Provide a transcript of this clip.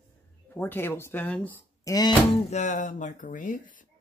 4 tablespoons in the microwave.